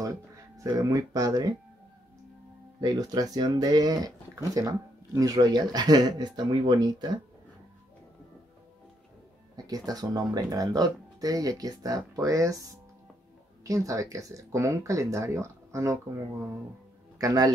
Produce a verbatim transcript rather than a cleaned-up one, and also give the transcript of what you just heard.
Se ve muy padre. La ilustración de, ¿cómo se llama? Miss Royal. Está muy bonita. Aquí está su nombre en grandote. Y aquí está, pues, quién sabe qué hacer. Como un calendario. Ah, no, como canales.